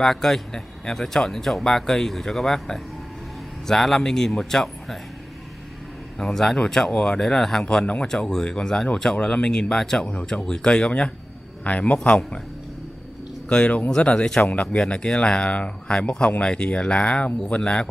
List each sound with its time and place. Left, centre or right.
0.0 s speech: centre
6.1 s speech: centre
7.8 s a man's voice: left
8.1 s a man's voice: centre
13.5 s a man's voice: centre
14.5 s a man's voice: left
14.8 s speech: centre